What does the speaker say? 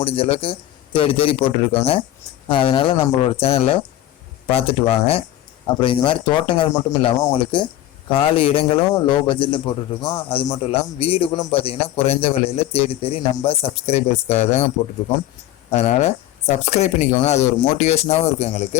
முடிஞ்ச அளவுக்கு தேடி தேடி போட்டுருக்கோங்க. அதனால் நம்மளோட சேனலை பார்த்துட்டு வாங்க. அப்புறம் இந்த மாதிரி தோட்டங்கள் மட்டும் இல்லாமல் உங்களுக்கு காலி இடங்களும் லோ பட்ஜெட்டில் போட்டுட்ருக்கோம். அது மட்டும் இல்லாமல் வீடுகளும் பார்த்தீங்கன்னா குறைந்த விலையில் தேடி தேடி நம்ம சப்ஸ்கிரைபர்ஸ்க்காக தாங்க போட்டுட்ருக்கோம். அதனால் சப்ஸ்கிரைப் பண்ணிக்கோங்க. அது ஒரு மோட்டிவேஷனாகவும் இருக்கும் எங்களுக்கு.